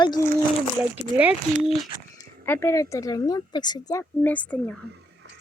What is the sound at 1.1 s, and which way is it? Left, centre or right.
Speech, centre.